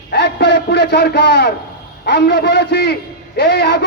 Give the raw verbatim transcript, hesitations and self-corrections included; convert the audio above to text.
একবারে পুড়ে ছারখার। আমরা বলেছি এই আগুন।